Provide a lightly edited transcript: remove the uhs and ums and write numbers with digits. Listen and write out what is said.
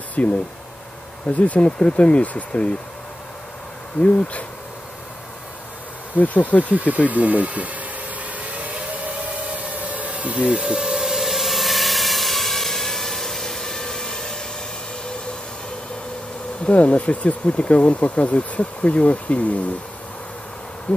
Гостиной. А здесь он в открытом месте стоит. И вот вы что хотите, то и думайте. Бесит. Да, на шести спутниках он показывает всякую ахинею. Ну,